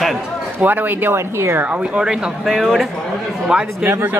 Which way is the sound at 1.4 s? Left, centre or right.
Right.